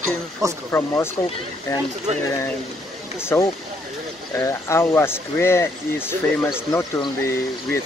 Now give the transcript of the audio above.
Came from Moscow, and so our square is famous not only with